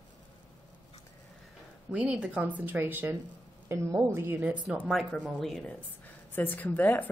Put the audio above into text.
We need the concentration in molar units, not micromolar units. So to convert